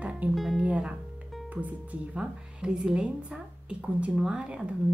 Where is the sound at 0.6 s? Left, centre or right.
Right.